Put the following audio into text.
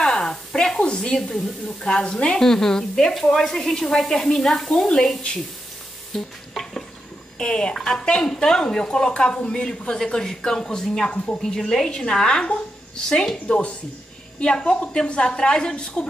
Pré-cozido, no caso, né? E depois a gente vai terminar com leite. Até então eu colocava o milho para fazer canjicão, cozinhar com um pouquinho de leite na água, sem doce. E há pouco tempo atrás eu descobri.